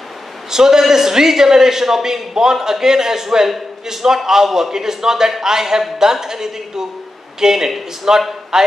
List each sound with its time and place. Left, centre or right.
0.5 s a man's voice: centre